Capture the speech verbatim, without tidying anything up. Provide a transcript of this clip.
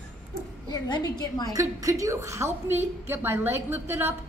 Here, let me get my... Could, could you help me get my leg lifted up?